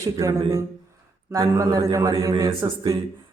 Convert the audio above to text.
അപേക്ഷിക്കണമേ. നന്മ നിറഞ്ഞ മറിയമേ സ്വസ്തി.